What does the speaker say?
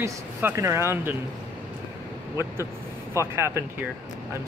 He's fucking around and what the fuck happened here? I'm